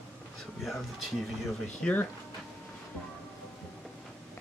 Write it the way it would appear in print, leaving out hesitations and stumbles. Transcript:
So we have the TV over here.